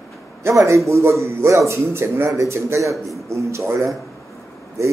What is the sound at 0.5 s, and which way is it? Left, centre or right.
A man's voice, right.